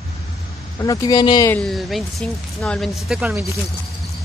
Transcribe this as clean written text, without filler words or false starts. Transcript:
Bueno, aquí viene el 25, no, el 27 con el 25.